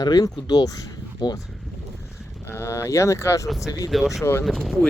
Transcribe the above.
Ринку довше. От. Я не кажу це відео, що не купуйте.